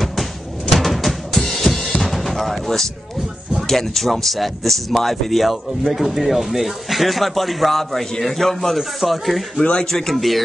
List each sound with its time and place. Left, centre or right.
0.0 s drum kit: centre
3.6 s speech: centre
9.6 s speech: left
9.8 s speech: centre